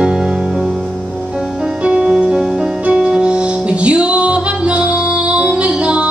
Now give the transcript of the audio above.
But you have known me long.